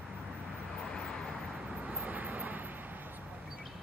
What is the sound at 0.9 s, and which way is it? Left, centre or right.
Vehicle, centre.